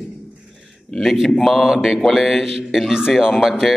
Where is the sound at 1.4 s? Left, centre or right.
Centre.